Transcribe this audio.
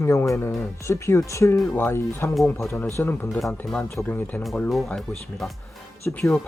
경우에는 CPU 7Y30 버전을 쓰는 분들한테만 적용이 되는 걸로 알고 있습니다. CPU